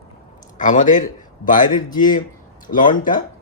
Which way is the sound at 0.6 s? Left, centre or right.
Left.